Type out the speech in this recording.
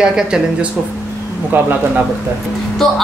क्या क्या चैलेंजेस को मुकाबला करना पड़ता है? तो।